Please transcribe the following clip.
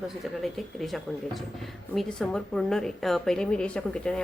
आपल्याला इथे रेष आखून घ्यायची. मी इथे समोर पूर्ण पहिले मी रेष आखून घेते आणि.